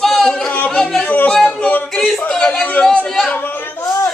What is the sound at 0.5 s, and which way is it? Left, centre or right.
Yodeling, left.